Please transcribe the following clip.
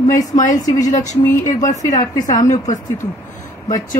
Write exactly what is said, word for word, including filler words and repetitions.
मैं स्माइल सी विजयलक्ष्मी एक बार फिर आपके सामने उपस्थित हूँ। बच्चों।